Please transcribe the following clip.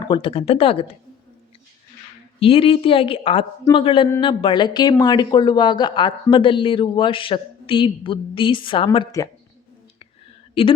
ಮಾಡ್ಕೊಳ್ತಕ್ಕಂಥದ್ದಾಗುತ್ತೆ. ಈ ರೀತಿಯಾಗಿ ಆತ್ಮಗಳನ್ನು ಬಳಕೆ ಮಾಡಿಕೊಳ್ಳುವಾಗ ಆತ್ಮದಲ್ಲಿರುವ ಶಕ್ತಿ, ಬುದ್ಧಿ, ಸಾಮರ್ಥ್ಯ. ಇದು.